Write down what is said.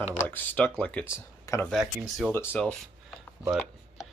Kind of like stuck, like it's kind of vacuum sealed itself, but